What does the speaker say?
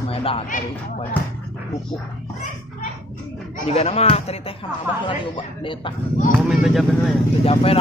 Main data di buku. Jika nama tadi teh sama abah heula diubah di eta. Oh, minta jampe heula ya. Teu jampe.